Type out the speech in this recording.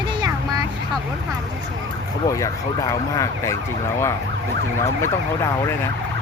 ไม่ได้อยากมาขับรถผ่านเฉย เขาบอกอยากเขาดาวน์มากแต่จริงๆแล้วอ่ะจริงๆแล้วไม่ต้องเขาดาวน์เลยนะ